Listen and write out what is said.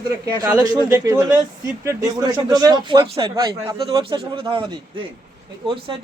Collection দেখতে হলে separate description হবে ওয়েবসাইট। ভাই, আপনাদের ওয়েবসাইট সম্পর্কে ধারণা দিই। জি। এই ওয়েবসাইট।